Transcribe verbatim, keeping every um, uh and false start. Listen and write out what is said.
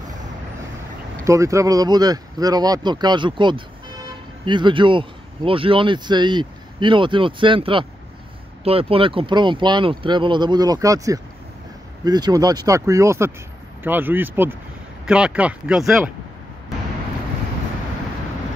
To bi trebalo da bude, verovatno, kažu, kod između ložionice i inovativnog centra. To je po nekom prvom planu trebalo da bude lokacija. Vidjet ćemo da će tako i ostati. Kažu ispod kraka gazele.